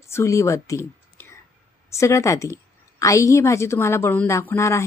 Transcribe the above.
चुलीवरती. सगळ्यात आधी आई ही भाजी तुम्हाला बनवून दाखवणार आहे.